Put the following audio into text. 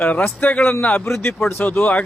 ರಸ್ತೆಗಳನ್ನು ಅಭಿವೃದ್ಧಿ ಪಡಿಸೋದು.